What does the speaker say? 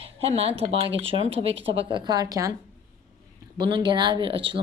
Hemen tabağa geçiyorum. Tabii ki tabak akarken bunun genel bir açılım